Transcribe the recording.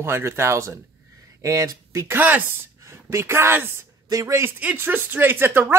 200,000. And because they raised interest rates at the